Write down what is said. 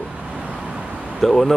The owner